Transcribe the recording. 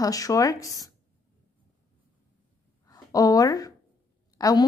Sharks are أو.